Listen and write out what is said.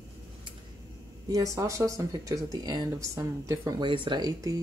Yes, I'll show some pictures at the end of some different ways that I ate these.